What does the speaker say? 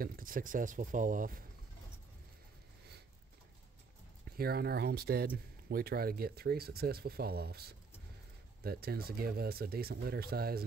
Successful Falloff. Here on our homestead, we try to get 3 successful falloffs. That tends to give us a decent litter size.